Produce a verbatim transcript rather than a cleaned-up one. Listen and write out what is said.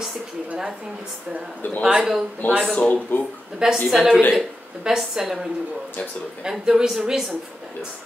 But I think it's the, the, The most, Bible, the Bible, most sold book the bestseller in today. the, the bestseller in the world. Absolutely. And there is a reason for that. Yes.